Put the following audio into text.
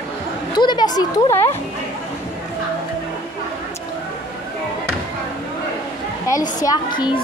Tudo é minha cintura, é? LCA 15.